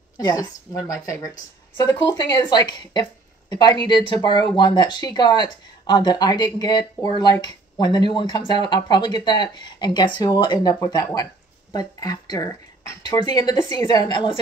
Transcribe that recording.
This is one of my favorites. So the cool thing is, like, if I needed to borrow one that she got that I didn't get, or like when the new one comes out, I'll probably get that. And guess who will end up with that one? But after, towards the end of the season, unless